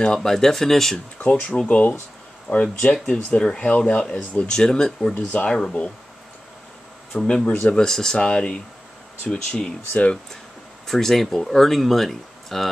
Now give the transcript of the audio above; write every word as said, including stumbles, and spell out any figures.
Now, by definition, cultural goals are objectives that are held out as legitimate or desirable for members of a society to achieve. So, for example, earning money.